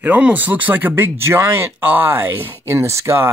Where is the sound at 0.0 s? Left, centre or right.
Right.